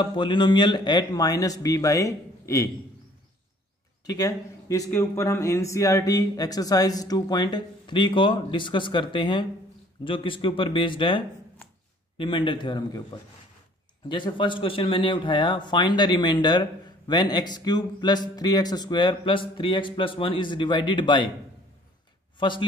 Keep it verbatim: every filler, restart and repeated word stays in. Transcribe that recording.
Polynomial at minus b by a. ठीक है, इसके ऊपर हम N C E R T exercise two point three को डिस्कस करते हैं, जो किसके ऊपर बेस्ड है, रिमाइंडर थ्योरम के ऊपर। जैसे फर्स्ट क्वेश्चन मैंने उठाया, find the remainder when x cube plus three x square plus three x plus one is divided by. Firstly.